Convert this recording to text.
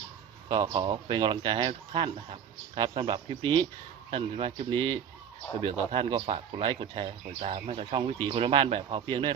ก็ขอเป็นกำลังใจให้ทุกท่านนะครับ ครับสำหรับคลิปนี้ท่านเห็นว่าคลิปนี้ประโยชน์ต่อท่านก็ฝากกดไลค์กดแชร์กดติดตามให้กับช่องวิถีคนบ้านแบบพอเพียงด้วย